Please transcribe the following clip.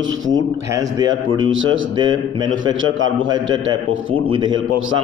Food, hence they are producers. They manufacture carbohydrate type of food with the help of sun.